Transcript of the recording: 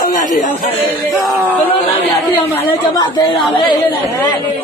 ဘလို့လာပြပြမှာလဲကျမသေးတာပဲ။